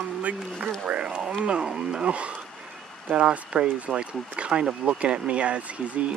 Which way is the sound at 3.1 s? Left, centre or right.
Right.